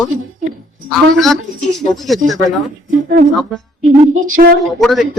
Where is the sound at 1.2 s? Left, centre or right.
Centre.